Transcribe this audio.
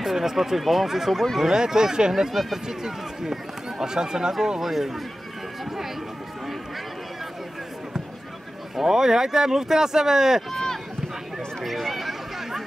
Nespracuješ balón, jsi souboj? No ne, to je vše, hned jsme v prčici vždycky. A šance na gól hojejí. Pojď, hrajte, mluvte na sebe! Hezky.